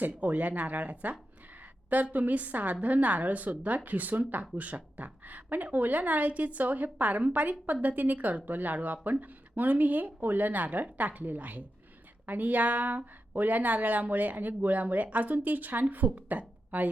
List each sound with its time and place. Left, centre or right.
0.0 s speech: right